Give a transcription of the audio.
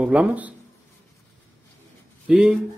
Doblamos y